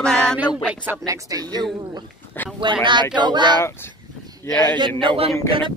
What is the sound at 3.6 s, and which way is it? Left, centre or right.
Speech, left.